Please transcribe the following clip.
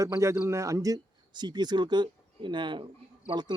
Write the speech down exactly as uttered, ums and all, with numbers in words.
പഞ്ചായത്തിൽ തന്നെ അഞ്ച് സി പി എസുകൾക്ക് പിന്നെ വളർത്തുന്ന.